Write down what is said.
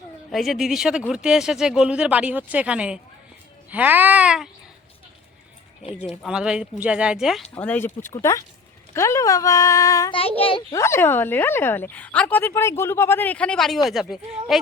এই যে দিদির সাথে ঘুরতে এসেছে, গোলুদের বাড়ি হচ্ছে এখানে। হ্যাঁ, এই যে আমাদের বাড়িতে পূজা যায় যে, আমাদের এই যে পুচকুটা গোলু বাবা, ওলে ওলে ওলে ওলে। আর কদিন পরে গোলু বাবাদের এখানে বাড়ি হয়ে যাবে। এই।